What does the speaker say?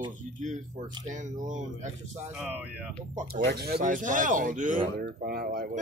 You do for standing alone exercising. Oh yeah. Those fuckers are heavy as hell, dude. Yeah, they're fine lightweight.